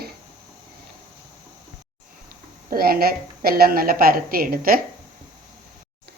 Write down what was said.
വേണ്ട, ഇതെല്ലാം നല്ല പരത്തിയെടുത്ത്.